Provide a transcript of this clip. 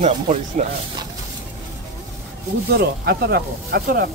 না, মরিস না। ওগু ধরো, আতো রাখো, আতো রাখো।